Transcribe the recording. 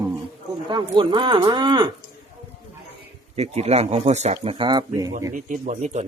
พุ่มทางพุ่นมามา เลขติดล่างของพ่อศักดิ์นะครับนี่ บนนี้ติดบนนี้ตัว